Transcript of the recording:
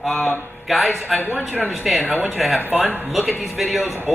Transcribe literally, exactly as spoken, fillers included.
Um, guys, I want you to understand, I want you to have fun. Look at these videos.